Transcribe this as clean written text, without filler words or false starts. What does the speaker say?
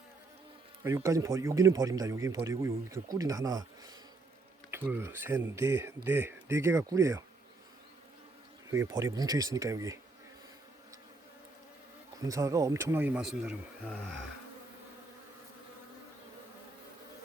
여기까지 여기는 버립니다. 여기는 버리고 여기 그 꿀이는 하나, 둘, 셋, 네, 네 개가 꿀이에요. 여기 벌이 뭉쳐 있으니까 여기 군사가 엄청나게 많습니다, 여러분. 아.